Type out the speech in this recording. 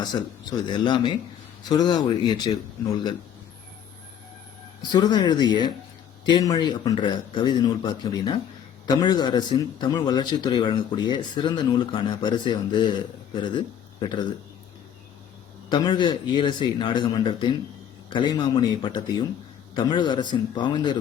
அசல். ஸோ இது எல்லாமே சுரதா இயற்றிய நூல்கள். சுரதா எழுதிய தேன்மழை அப்படின்ற கவிதை நூல் பார்த்தீங்க அப்படின்னா தமிழக அரசின் தமிழ் வளர்ச்சித்துறை வழங்கக்கூடிய சிறந்த நூலுக்கான பரிசை வந்து பெற்றது. தமிழக இயலிசை நாடக மன்றத்தின் கலைமாமணி பட்டத்தையும் தமிழக அரசின் பாவேந்தர்.